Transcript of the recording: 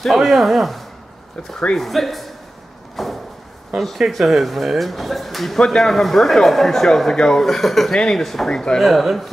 Too. Oh, yeah. That's crazy. 6. Them kicks of his, man. He put down Humberto a few shows ago, retaining the Supreme title. Yeah, them